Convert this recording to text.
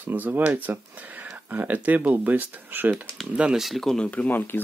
Называется Eatable Best Shad. Данной силиконовой приманки.